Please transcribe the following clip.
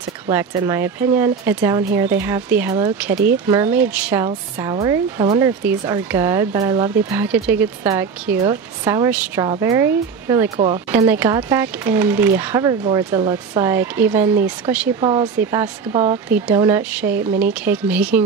To collect, in my opinion. And down here they have the Hello Kitty Mermaid Shell Sour. I wonder if these are good, but I love the packaging. It's that cute. Sour strawberry, really cool. And they got back in the hoverboards, it looks like. Even the squishy balls, the basketball, the donut shaped mini cake making